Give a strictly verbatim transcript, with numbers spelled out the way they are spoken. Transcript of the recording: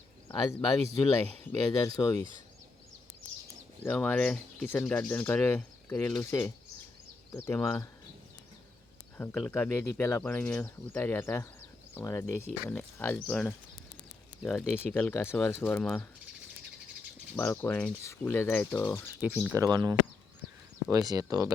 આજ બાવીસ જુલાઈ બે હજાર ચોવીસ, અમારે કિચન ગાર્ડન ઘરે કરેલું છે, તો તેમાં કલકા બે દી પહેલાં પણ અમે ઉતાર્યા હતા અમારા દેશી, અને આજ પણ જો દેશી કલકા સવાર સવારમાં બાળકોને સ્કૂલે જાય તો ટિફિન કરવાનું હોય છે તો.